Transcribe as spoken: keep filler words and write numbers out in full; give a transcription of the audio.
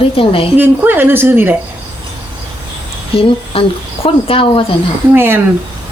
หรือจังได ยืนคุยกันซื่อๆนี่แหละ เห็นอันคนเก่าว่าซั่นเถาะ แม่น